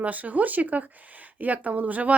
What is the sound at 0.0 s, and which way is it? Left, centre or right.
A woman's voice, right.